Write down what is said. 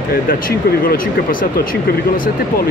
Da 5,5 è passato a 5,7 pollici.